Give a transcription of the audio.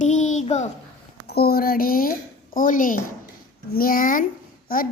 ढीग. कोरडे ओले. ज्ञान.